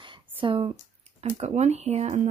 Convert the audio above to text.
So I've got one here and